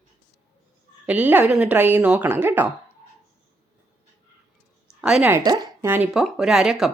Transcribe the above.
എല്ലാവരും ഒന്ന് ട്രൈ ചെയ്ത് നോക്കണം കേട്ടോ. അതിനായിട്ട് ഞാനിപ്പോൾ ഒരു അര കപ്പ്